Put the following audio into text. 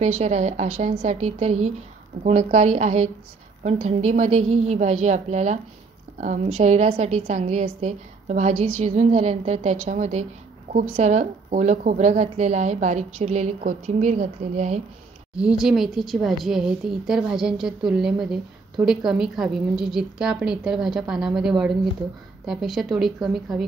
Pressure आहे अशांसाठी तर ही गुणकारी आहेच, पण थंडीमध्येही ही भाजी आपल्याला शरीरासाठी चांगली असते. भाजी शिजून झाल्यानंतर त्याच्यामध्ये खूप सारं ओलं खोबरं घातलेलं आहे, बारीक चिरलेली कोथिंबीर घातलेली आहे. ही जी मेथीची भाजी आहे ती इतर भाज्यांच्या तुलनेमध्ये थोडी कमी खावी, म्हणजे जितक्या आपण इतर भाज्या पानामध्ये वाढून घेतो त्यापेक्षा थोडी कमी खावी.